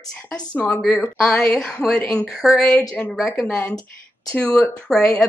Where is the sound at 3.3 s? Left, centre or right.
Centre.